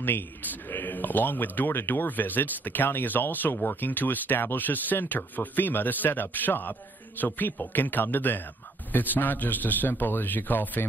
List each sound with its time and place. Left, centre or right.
0.0 s speech: left